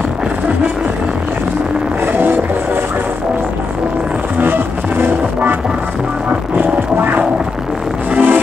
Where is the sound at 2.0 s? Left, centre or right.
Right.